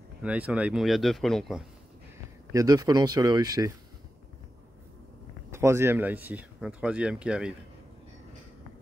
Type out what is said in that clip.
Là, ils sont là. Bon, il y a deux frelons, quoi. Il y a deux frelons sur le rucher. Troisième, là, ici. Un troisième qui arrive.